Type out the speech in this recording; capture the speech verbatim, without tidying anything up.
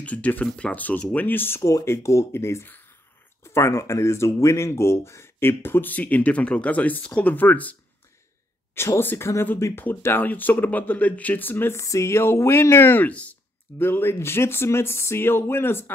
To different plateaus. When you score a goal in a final and it is the winning goal, it puts you in different plateaus. Guys, it's called the verts. Chelsea can never be put down. You're talking about the legitimate C L winners. The legitimate C L winners.